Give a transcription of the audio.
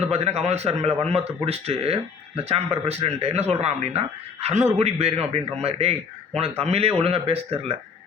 பார்த்தீங்கன்னா கமல் சார் மேலே வன்மத்தை பிடிச்சிட்டு இந்த சேம்பர் பிரசிடென்ட் என்ன சொல்கிறான் அப்படின்னா 600 கோடிக்கு போயிருக்கும் அப்படின்ற மாதிரி. டேய், உனக்கு தமிழே ஒழுங்காக பேச தெரில.